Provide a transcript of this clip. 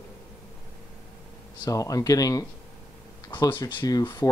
So I'm getting closer to 4